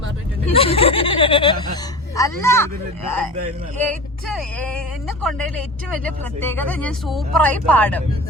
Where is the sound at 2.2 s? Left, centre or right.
Centre.